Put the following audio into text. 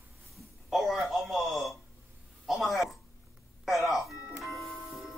All right, I'm gonna head out.